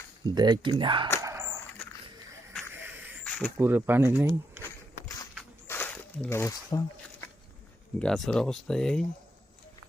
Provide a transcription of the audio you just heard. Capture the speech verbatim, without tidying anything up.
দেয় কিনা। পুকুরে পানি নেই, এই অবস্থা, গাছের অবস্থা এই।